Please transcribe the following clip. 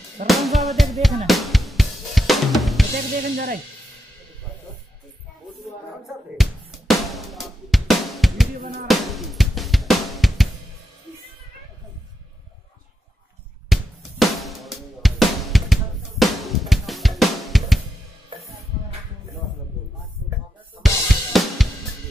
सरपंच साहब देख देखना, देख देखना जरा। वीडियो बना रहा है।